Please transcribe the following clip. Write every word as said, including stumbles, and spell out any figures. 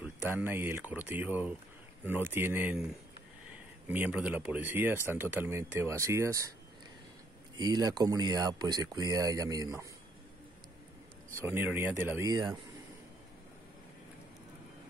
Sultana y el Cortijo no tienen miembros de la policía, están totalmente vacías y la comunidad pues se cuida ella misma. Son ironías de la vida.